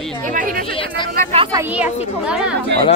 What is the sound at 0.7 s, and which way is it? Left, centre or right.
Speech, centre.